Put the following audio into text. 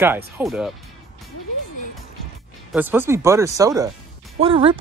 Guys, hold up. What is it? It was supposed to be butter soda. What a rip.